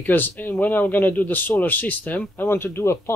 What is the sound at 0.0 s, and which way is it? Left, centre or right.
A man's voice, left.